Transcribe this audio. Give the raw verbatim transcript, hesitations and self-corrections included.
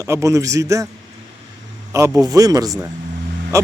Або не взійде, або вимерзне.